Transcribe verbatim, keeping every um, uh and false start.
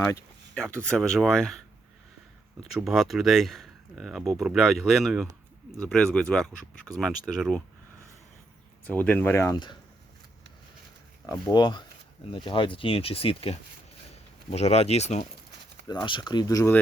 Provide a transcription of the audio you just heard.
Як тут все виживає. От чув, багато людей або обробляють глиною, забризгують зверху, щоб трошки зменшити жару. Це один варіант. Або натягають затінюючі сітки. Бо жара дійсно для наших країв дуже велика.